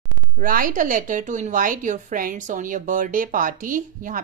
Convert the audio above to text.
Write a letter to invite your friends on your birthday party. यहाँ।